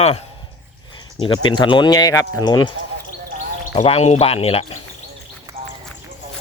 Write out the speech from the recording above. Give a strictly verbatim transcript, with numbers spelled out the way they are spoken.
นี่ก็เป็นถนนไงครับ ถนน ระหว่างหมู่บ้านนี่แหละ